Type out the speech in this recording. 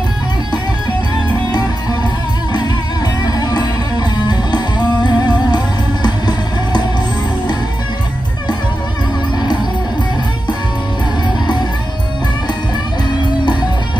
(no speech)